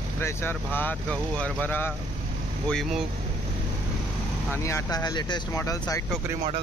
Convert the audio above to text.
Thresher भात, गहू, हरभरा, भुईमुग आणि आता ह्या latest model side टोकरी मॉडेल.